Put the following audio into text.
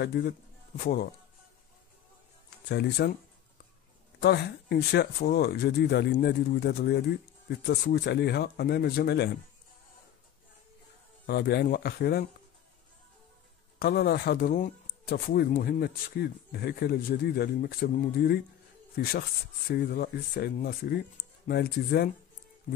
متعددة الفروع. ثالثا، طرح إنشاء فروع جديدة للنادي الوداد الرياضي للتصويت عليها أمام الجمع العام. رابعا وأخيرا، قرر الحاضرون تفويض مهمة تشكيل الهيكلة الجديدة للمكتب المديري في شخص السيد الرئيس سعيد الناصري مع التزام.